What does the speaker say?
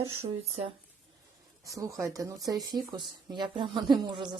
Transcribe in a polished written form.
Завершується. Слухайте, ну цей фікус я прямо не можу.